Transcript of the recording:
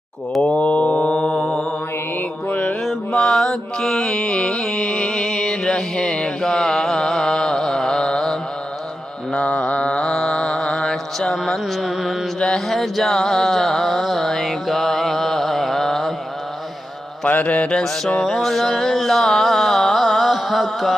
कोई गुल बाकी रहेगा ना चमन रह जाएगा, पर रसूल अल्लाह का।